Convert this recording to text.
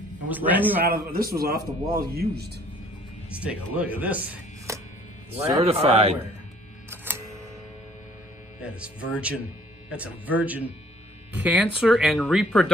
It was brand new out of, this was off the wall used. Let's take a look at this. Black Certified. Hardware. That is virgin. That's a virgin. Cancer and reproductive.